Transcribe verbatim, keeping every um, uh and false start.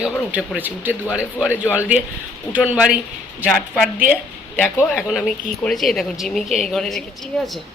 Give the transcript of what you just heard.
আবার উঠে পড়েছি, উঠে দুয়ারে ফুয়ারে জল দিয়ে উঠোন বাড়ি ঝাটপাট দিয়ে দেখো এখন আমি কি করেছি। এই দেখো জিমিকে এই ঘরে রেখেছি, ঠিক আছে।